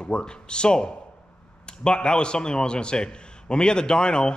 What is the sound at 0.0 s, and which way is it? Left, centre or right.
A man's voice, left.